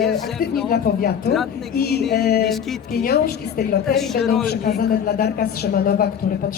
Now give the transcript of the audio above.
Aktywni dla powiatu i pieniążki z tej loterii będą przekazane dla Darka z Szymanowa, który potrzebuje.